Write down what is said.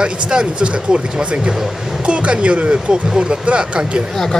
1ターンに一度しかコールできませんけど、効果による効果コールだったら関係ない。あ、関